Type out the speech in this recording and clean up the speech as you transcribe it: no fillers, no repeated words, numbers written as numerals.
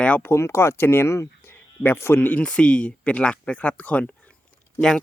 แล้วผมก็จะเน้น แบบฝุ่นอินทรีย์เป็นหลักนะครับทุกคน อย่าง